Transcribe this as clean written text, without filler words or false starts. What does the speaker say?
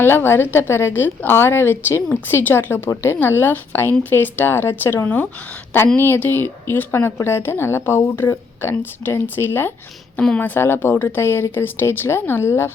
நல்லா வறுத்த பிறகு ஆற வச்சு மிக்ஸி ஜாரில் போட்டு நல்லா ஃபைன் பேஸ்ட்டாக அரைச்சிடணும். தண்ணி எதுவும் யூஸ் பண்ணக்கூடாது. நல்லா பவுட்ரு கன்சிஸ்டன்சியில் நம்ம மசாலா பவுட்ரு தயாரிக்கிற ஸ்டேஜில் நல்லா.